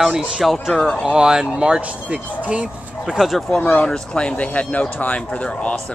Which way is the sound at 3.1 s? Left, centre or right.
Centre.